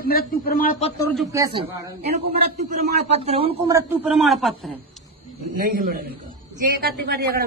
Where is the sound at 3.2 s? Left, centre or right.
Centre.